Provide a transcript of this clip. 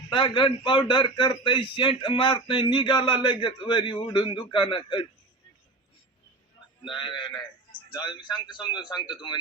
Gun powder करतय, shunt मारतय, निघाला लगेच वरी उडून दुकानाकडे. नाही नाही नाही, जाऊ दे, मी सांगतो, समजून सांगतो तुम्हाला.